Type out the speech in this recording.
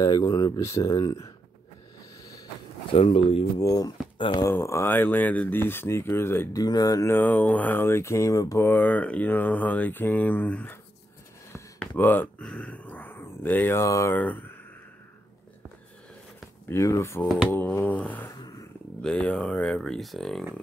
100%. It's unbelievable how I landed these sneakers. I do not know how they came apart, you know, how they came, but they are beautiful. They are everything.